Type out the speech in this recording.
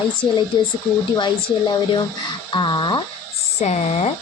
വായിച്ച ലെറ്റേഴ്സ് കൂട്ടി വായിച്ച എല്ലാവരും. അ, സ.